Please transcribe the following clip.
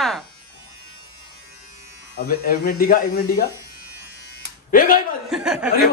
अब एक मिनट दिखा, एक मिनट दिखा। एक अरे।